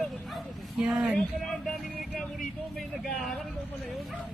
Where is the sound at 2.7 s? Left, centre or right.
Centre.